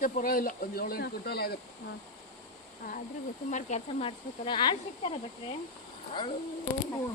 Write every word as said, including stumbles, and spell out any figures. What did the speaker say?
ಪರವಾಗಿಲ್ಲ, ಒಂದು ಏಳು ಎಂಟು ಕ್ವಿಂಟಲ್ ಆಗುತ್ತೆ. ಆದ್ರೂ ಸುಮಾರು ಕೆಲಸ ಮಾಡಿಸ್ಬೇಕಲ್ಲ. ಆಳು ಸಿಗ್ತಾರ ಭಟ್ರೆ? ಆಳು.